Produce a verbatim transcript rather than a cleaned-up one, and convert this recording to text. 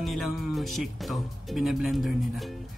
Nilang shake to, bine-blender nila.